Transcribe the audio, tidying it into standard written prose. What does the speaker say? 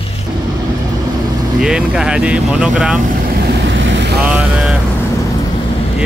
ये इनका है जी मोनोग्राम और ये।